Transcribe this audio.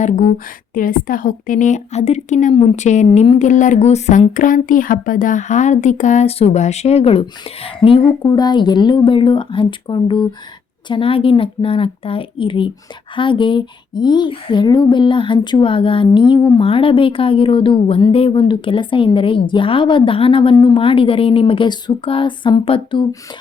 ಎಲ್ಲರಿಗೂ ತಿಳಿಸ್ತಾ ಹೋಗ್ತೇನೆ. ಅದಕ್ಕಿಂತ ಮುಂಚೆ ನಿಮಗೆಲ್ಲರಿಗೂ ಸಂಕ್ರಾಂತಿ ಹಬ್ಬದ ಹಾರ್ದಿಕ ಶುಭಾಶಯಗಳು. ನೀವು ಕೂಡ ಎಳ್ಳು ಬೆಳ್ಳು ಹಂಚ್ಕೊಂಡು ಚೆನ್ನಾಗಿ ನಗ್ತಾ ನಗ್ತಾ ಇರಿ. ಹಾಗೆ ಈ ಎಳ್ಳು ಬೆಲ್ಲ ಹಂಚುವಾಗ ನೀವು ಮಾಡಬೇಕಾಗಿರೋದು ಒಂದೇ ಒಂದು ಕೆಲಸ ಎಂದರೆ, ಯಾವ ದಾನವನ್ನು ಮಾಡಿದರೆ ನಿಮಗೆ ಸುಖ ಸಂಪತ್ತು.